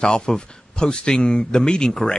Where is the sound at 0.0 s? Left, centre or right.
Centre.